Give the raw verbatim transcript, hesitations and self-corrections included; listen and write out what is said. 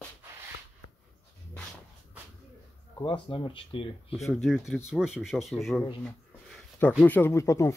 Класс номер четыре. Ну все, девять тридцать восемь, сейчас уже. Положено. Так, ну сейчас будет потом.